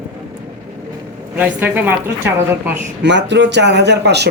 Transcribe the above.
Price থাকবে মাত্র 4500। মাত্র 4500।